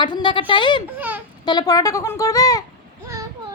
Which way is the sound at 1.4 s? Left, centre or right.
Centre.